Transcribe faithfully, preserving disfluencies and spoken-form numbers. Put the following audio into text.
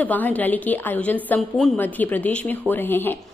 वाहन रैली के आयोजन संपूर्ण मध्य प्रदेश में हो रहे हैं।